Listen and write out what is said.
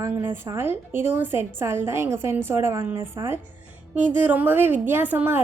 வாங்கின சால். இதுவும் செட் சால் தான், எங்கள் ஃப்ரெண்ட்ஸோடு வாங்கின சால். இது ரொம்பவே வித்தியாசமாக.